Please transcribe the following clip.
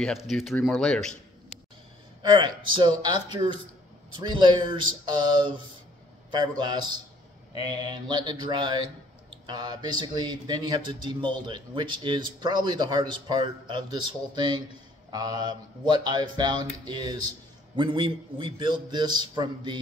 You have to do 3 more layers. All right, so after 3 layers of fiberglass and letting it dry, basically then you have to demold it, which is probably the hardest part of this whole thing. What I've found is when we build this from the